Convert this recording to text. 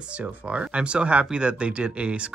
So far. I'm so happy that they did a